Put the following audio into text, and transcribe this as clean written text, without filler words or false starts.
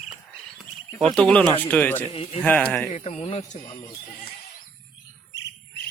কতগুলো নষ্ট হয়েছে। হ্যাঁ। এটা মনে হচ্ছে ভালো হতো।